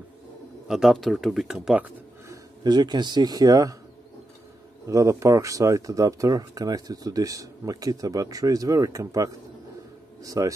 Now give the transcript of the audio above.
adapter to be compact. As you can see here, I got a Parkside adapter connected to this Makita battery. It's very compact size.